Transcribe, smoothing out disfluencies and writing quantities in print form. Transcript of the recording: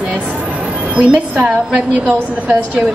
We missed our revenue goals in the first year.